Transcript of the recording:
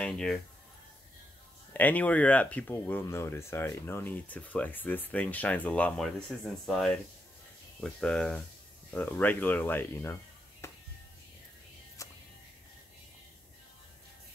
Anywhere you're at, people will notice. All right, no need to flex. This thing shines a lot more. This is inside with a regular light, you know?